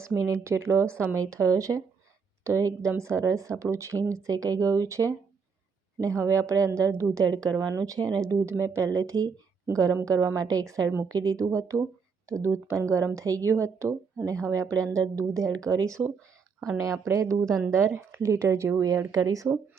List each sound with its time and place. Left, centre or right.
0.0 s a woman's voice: right